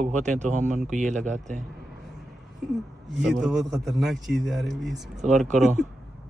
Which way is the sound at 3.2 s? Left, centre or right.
Centre.